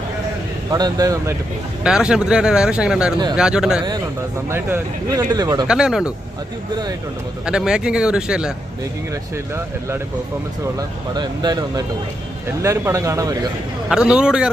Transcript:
പടം എന്തായാലും നന്നായിട്ട് പോകും. ഡയറക്ഷൻ, പൃഥ്വിരാജിന്റെ ഡയറക്ഷൻ എങ്ങനെ ഉണ്ടായിരുന്നു? രാജോട്ടന്റെ? പറയാനുണ്ടോ? നന്നായിട്ട്. നിങ്ങൾ കണ്ടില്ലേ പടം? കണ്ടു കണ്ടു കണ്ടു. അതിഉഗ്രമായിട്ടുണ്ട് മൊത്തം. അതിന്റെ മേക്കിംഗ് ഒക്കെ ഒരു വിഷയമല്ല. മേക്കിംഗ് രക്ഷയില്ല. എല്ലാവരുടെയും പെർഫോമൻസ് കൊള്ളാം. പടം എന്തായാലും നന്നായിട്ട് പോകും. എല്ലാവരും പടം കാണാൻ വരിക. അടുത്ത 100 കോടി.